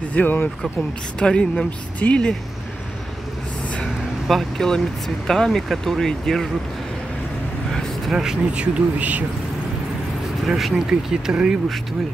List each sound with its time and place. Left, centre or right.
0.1 s speech: left
1.2 s speech: centre
3.8 s speech: centre
8.1 s speech: centre
8.5 s speech: centre
10.4 s speech: centre